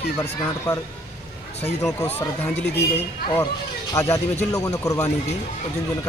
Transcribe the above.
की वर्षगांठ पर शहीदों को श्रद्धांजलि दी गई और आज़ादी में जिन लोगों ने कुर्बानी दी और जिन जिनका।